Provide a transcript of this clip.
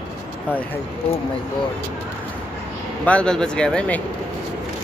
Hi hi, oh my God, बाल बाल बच गया भाई मैं।